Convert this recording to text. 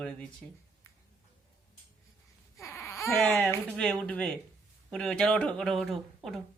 করে দিচ্ছি। হ্যাঁ, উঠবে উঠবে উঠবে, চলো ওঠো ওঠো ওঠো ওঠো।